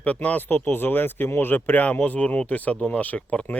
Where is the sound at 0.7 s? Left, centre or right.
Left.